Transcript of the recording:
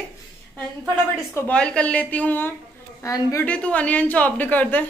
And फटाफट इसको boil कर लेती हूँ। एंड ब्यूटी तू अनियन चॉप्ड कर दे।